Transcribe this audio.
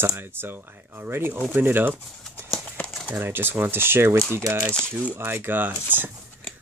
So I already opened it up, and I just want to share with you guys who I got.